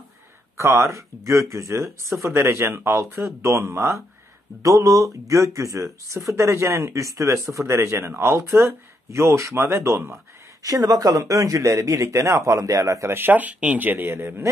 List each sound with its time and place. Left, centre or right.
0.6 s speech: right
4.6 s speech: right
10.6 s speech: right
13.1 s speech: right